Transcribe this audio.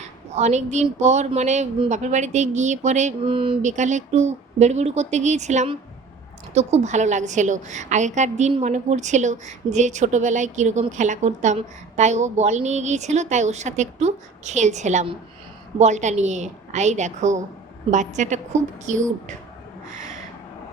অনেক দিন পর মানে বাপের বাড়িতে গিয়ে পরে বিকালে একটু বেড়ু বেড়ু করতে গিয়েছিলাম, তো খুব ভালো লাগছিলো। আগেকার দিন মনে পড়ছিল যে ছোটোবেলায় কীরকম খেলা করতাম। তাই ও বল নিয়ে গিয়েছিলো, তাই ওর সাথে একটু খেলছিলাম বলটা নিয়ে। এই দেখো বাচ্চাটা খুব কিউট।